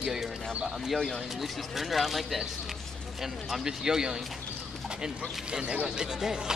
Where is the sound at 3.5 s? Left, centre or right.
Centre.